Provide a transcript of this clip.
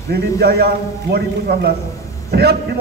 Lilin Jaya 2019 siap.